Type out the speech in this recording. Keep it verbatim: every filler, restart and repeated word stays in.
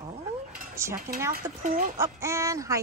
Oh, checking out the pool up and hi.